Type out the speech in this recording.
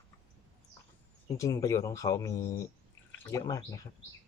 จริงๆ ประโยชน์ของเขามี เยอะมากนะครับ